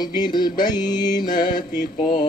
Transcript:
بالبينات.